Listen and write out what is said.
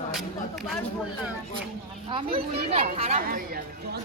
আমি বলি না। খারাপ হয়ে যাবে।